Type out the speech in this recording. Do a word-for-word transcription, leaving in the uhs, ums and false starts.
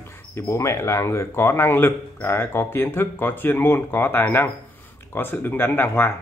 Thì bố mẹ là người có năng lực, đấy, có kiến thức, có chuyên môn, có tài năng, có sự đứng đắn đàng hoàng.